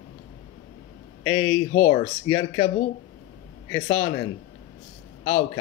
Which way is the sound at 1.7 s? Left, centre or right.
Left.